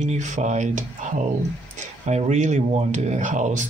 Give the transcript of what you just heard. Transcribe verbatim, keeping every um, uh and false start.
Unified whole. I really wanted a house.